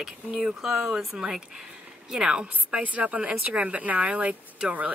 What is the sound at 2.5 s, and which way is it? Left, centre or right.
Speech, right.